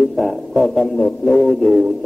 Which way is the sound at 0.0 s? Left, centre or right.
Centre.